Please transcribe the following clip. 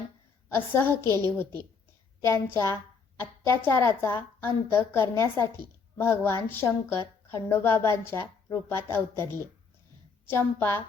असह्य केले होते. त्यांच्या अत्याचाराचा अंत करण्यासाठी भगवान शंकर खंडोबांच्या रूपात अवतरले. चंपा.